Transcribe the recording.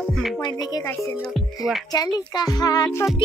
মই এনেকে গাইছিলো। चली कहा।